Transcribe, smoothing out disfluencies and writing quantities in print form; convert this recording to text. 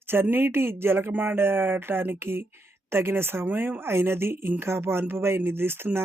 చన్నీటి జలకమాడటానికి తగిన సమయం అయినది. ఇంకా పాన్పుపై నిద్రిస్తున్న.